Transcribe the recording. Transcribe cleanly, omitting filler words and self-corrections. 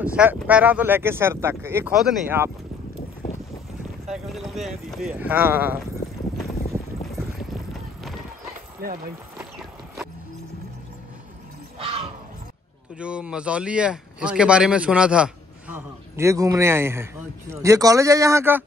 पैरां तो लेके सिर तक ये खुद नहीं आप साइकिल चलाते हैं दीदे हैं। हाँ। ले भाई। तो जो मजौली है इसके बारे में सुना था, ये घूमने आए हैं। ये कॉलेज है यहाँ का?